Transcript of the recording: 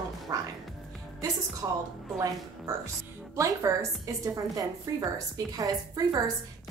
Rhyme. This is called blank verse. Blank verse is different than free verse because free verse